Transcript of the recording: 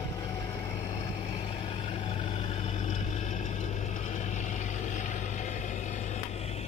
(no speech)